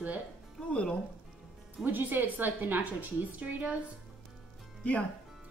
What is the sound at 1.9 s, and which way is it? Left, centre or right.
A woman's voice, right.